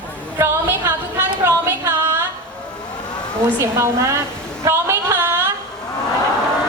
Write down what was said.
พร้อมไหมคะทุกท่านพร้อมไหมคะ โอ้เสียงเบามาก พร้อมไหมคะ